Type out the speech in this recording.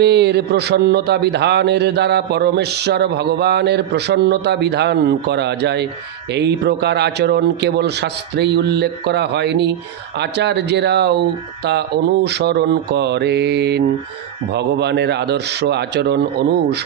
প্রসন্নতা বিধানের দ্বারা পরমেশ্বর ভগবানের প্রসন্নতা বিধান করা যায়। এই প্রকার আচরণ কেবল শাস্ত্রেই উল্লেখ করা হয়নি, আচার্যেরাও তা অনুসরণ করেন। ভগবানের আদর্শ আচরণ।